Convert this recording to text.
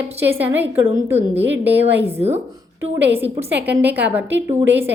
చేశానో ఇక్కడ ఉంటుంది. Day wise 2 days, ఇప్పుడు సెకండ్ డే కాబట్టి 2 డేస్.